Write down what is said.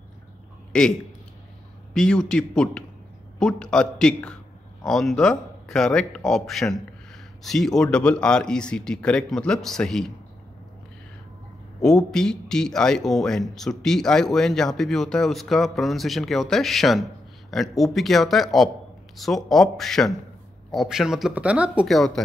A, PUT put, put a tick on the correct option, CORRECT, correct मतलब सही। OPTION, सो TION जहाँ पे भी होता है उसका प्रोनाउंसिएशन क्या होता है? शन। एंड OP क्या होता है? Op. So option, option मतलब पता है ना आपको क्या होता है?